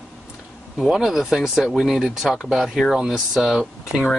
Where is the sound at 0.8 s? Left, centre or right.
Centre.